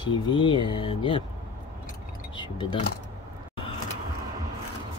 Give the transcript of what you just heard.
TV, and yeah, should be done.